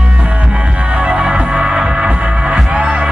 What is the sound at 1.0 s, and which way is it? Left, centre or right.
Music, right.